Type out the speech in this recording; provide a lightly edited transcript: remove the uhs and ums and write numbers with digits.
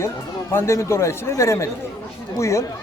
Pandemi dolayısıyla veremedik. Bu yıl.